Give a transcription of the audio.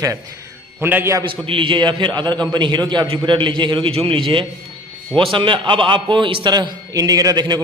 है। होंडा की आप स्कूटी लीजिए या फिर other company hero की आप जुपिटर लीजिए, हीरो की जूम लीजिए, वो सब में अब आपको इस तरह इंडिकेटर देखने को।